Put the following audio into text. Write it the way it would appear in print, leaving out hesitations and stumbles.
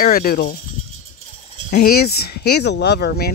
Taradiddle. He's a lover, man.